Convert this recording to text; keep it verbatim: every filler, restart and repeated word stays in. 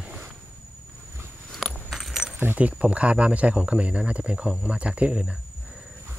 อันนี้ที่ผมคาดว่าไม่ใช่ของเขมรนะน่าจะเป็นของมาจากที่อื่นนะ